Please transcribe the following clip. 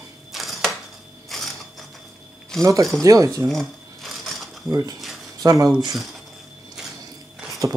Ну, так вот делайте, но будет самое лучшее. Что